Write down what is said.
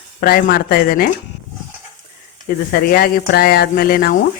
Fry ಮಾಡ್ತಾ ಇದ್ದೇನೆ. ಇದು ಸರಿಯಾಗಿ ಫ್ರೈ ಆದಮೇಲೆ ನಾವು.